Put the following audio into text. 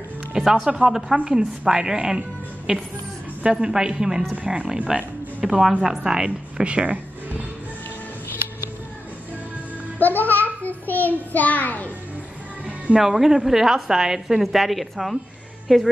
It's also called the pumpkin spider, and it doesn't bite humans apparently, but it belongs outside for sure. But it has to stay inside. No, we're going to put it outside as soon as Daddy gets home. Here's